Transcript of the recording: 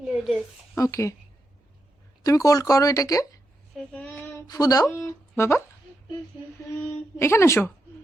Noodles. ওকে, তুমি cold করো এটাকে, ফু দাও বাবা, এখানে এসো।